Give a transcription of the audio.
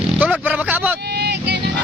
Tulod para makaabot.